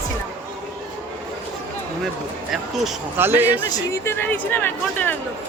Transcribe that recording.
মানে এত সকালে মানে আমরা সিঁড়িতে দাঁড়িয়েছিলাম, 1 ঘন্টা লাগলো।